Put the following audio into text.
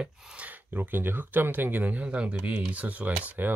이렇게 이제 흑점 생기는 현상들이 있을 수가 있어요.